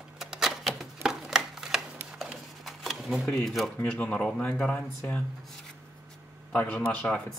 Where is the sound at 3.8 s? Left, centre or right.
Centre.